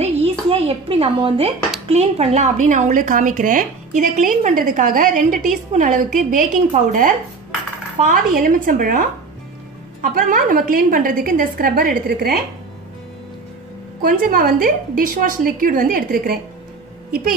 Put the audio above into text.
ஈஸியாக எப்படி நம்ம வந்து க்ளீன் பண்ணலாம் அப்படின்னு நான் உங்களுக்கு காமிக்கிறேன். இதை க்ளீன் பண்ணுறதுக்காக 2 டீஸ்பூன் அளவுக்கு பேக்கிங் பவுடர், பாதி எலுமிச்சம்பழம், அப்புறமா நம்ம க்ளீன் பண்ணுறதுக்கு இந்த ஸ்க்ரப்பர் எடுத்துருக்கிறேன். கொஞ்சமாக வந்து dish wash liquid வந்து எடுத்துருக்கிறேன். இப்போ